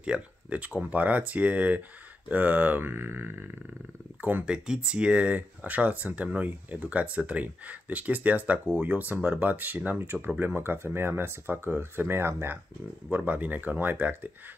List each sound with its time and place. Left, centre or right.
0.0 s speech: centre
2.9 s speech: right
4.5 s speech: centre; by 12.5 s right
13.1 s speech: right